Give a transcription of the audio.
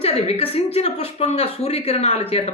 అది వికసించిన పుష్పంగా సూర్యకిరణాల చేత.